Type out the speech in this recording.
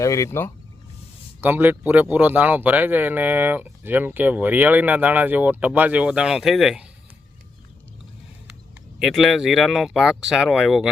આવી રીતનો કમ્પ્લીટ પૂરેપૂરો દાણો ભરાઈ જાય અને જેમ કે વરિયાળીના દાણા જેવો, ટબા જેવો દાણો થઈ જાય એટલે જીરાનો પાક સારો આવ્યો.